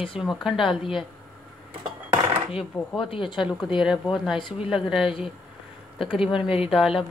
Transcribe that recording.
इसमें मक्खन डाल दिया है। ये बहुत ही अच्छा लुक दे रहा है, बहुत नाइस भी लग रहा है। ये तकरीबन मेरी दाल अब।